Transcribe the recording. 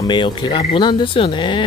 雨よけが無難ですよね。